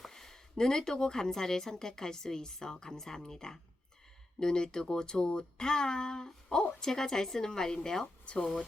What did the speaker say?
눈을 뜨고 감사를 선택할 수 있어 감사합니다. 눈을 뜨고 좋다. 제가 잘 쓰는 말인데요. 좋다.